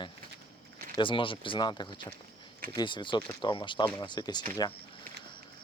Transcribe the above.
Я зможу пізнати хоча б якийсь відсоток того масштабу, наскільки сім'я.